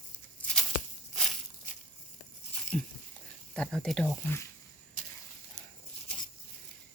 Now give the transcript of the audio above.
ตัดเอาแต่ดอกมัน